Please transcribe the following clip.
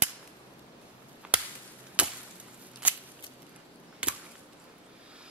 (no speech)